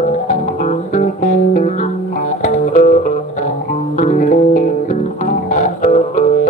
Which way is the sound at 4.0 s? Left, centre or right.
Left.